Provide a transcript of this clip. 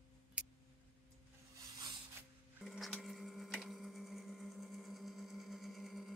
(no speech)